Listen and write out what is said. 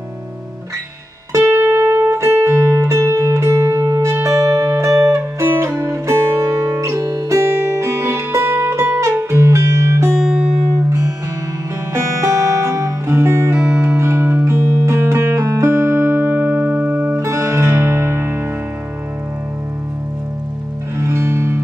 (no speech)